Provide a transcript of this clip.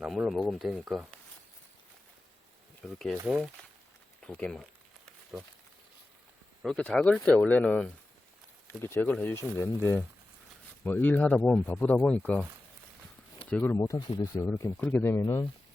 나물로 먹으면 되니까 이렇게 해서 두 개만. 이렇게 작을 때 원래는 이렇게 제거를 해주시면 되는데, 뭐 일하다 보면 바쁘다 보니까 제거를 못 할 수도 있어요. 그렇게 되면은.